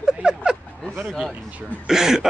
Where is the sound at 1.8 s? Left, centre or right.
Centre.